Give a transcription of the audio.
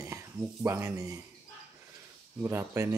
Mukbang ini. Berapa ini?